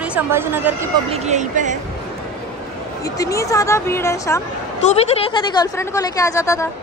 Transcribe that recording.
संभाजीनगर की पब्लिक यहीं पे है. इतनी ज़्यादा भीड़ है. शाम, तू भी तेरी एखादी गर्लफ्रेंड को लेके आ जाता था.